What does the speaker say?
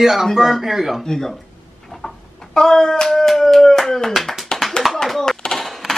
Yeah, confirm. Here we go. Here you go. Hey! Just like.